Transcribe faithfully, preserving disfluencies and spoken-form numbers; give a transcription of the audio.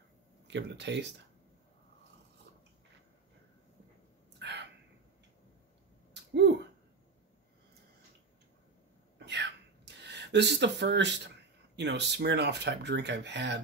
Give it a taste. Woo. Yeah. This is the first, you know, Smirnoff type drink I've had.